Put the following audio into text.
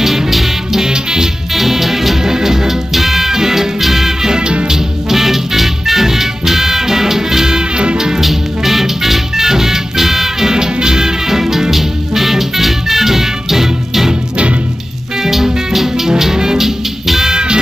(no speech)